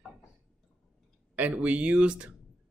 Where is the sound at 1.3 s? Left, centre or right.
Right.